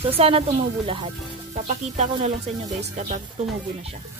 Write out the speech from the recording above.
So sana tumubo lahat. Papakita ko na lang sa inyo guys kapag tumubo na siya.